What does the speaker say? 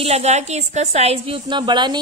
लगा कि इसका साइज भी उतना बड़ा नहीं।